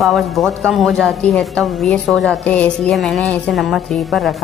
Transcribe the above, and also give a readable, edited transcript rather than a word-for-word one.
Powers बहुत कम हो जाती है तब ये सो जाते हैं, इसलिए मैंने इसे नंबर 3 पर रखा।